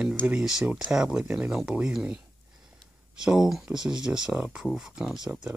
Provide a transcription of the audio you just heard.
Nvidia Shield tablet, and they don't believe me. So this is just a proof of concept that